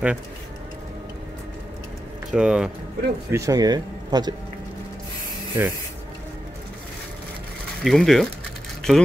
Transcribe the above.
네. 자, 밑창에 화재. 예. 이거면 돼요? 저